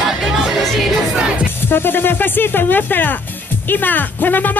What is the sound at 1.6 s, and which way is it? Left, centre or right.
Music, left.